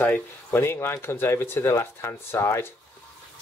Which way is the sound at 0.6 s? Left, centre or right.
Left.